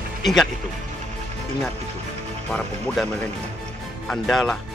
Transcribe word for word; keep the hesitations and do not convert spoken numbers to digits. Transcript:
Ingat itu. Ingat itu, para pemuda milenial. Andalah.